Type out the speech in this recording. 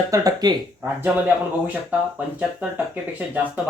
75% राज्यामध्ये आपण बघू शकता, 75%पेक्षा जास्त.